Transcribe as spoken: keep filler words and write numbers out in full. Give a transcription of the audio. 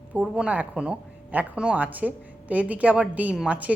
পরবো না এখনও, এখনও আছে। তো এদিকে আবার ডিম, মাছের।